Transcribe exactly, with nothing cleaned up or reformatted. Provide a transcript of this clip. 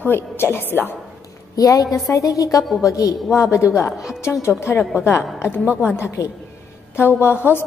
ꯍꯣꯏ, ꯆꯠꯂꯁꯤ ꯂꯥꯛꯑꯣ꯫ ꯌꯥꯏ ꯉꯁꯥꯏꯗꯒꯤ ꯀꯞꯄꯨꯕꯒꯤ ꯋꯥꯕꯗꯨꯒ ꯍꯛꯆꯥꯡ ꯆꯣꯛꯊꯔꯛꯄꯒ ꯑꯗꯨꯃꯛ ꯋꯥꯟꯊꯈ꯭ꯔꯦ꯫ ꯊꯧꯕ।